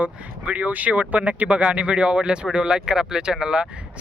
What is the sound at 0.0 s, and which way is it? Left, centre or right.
Speech, right.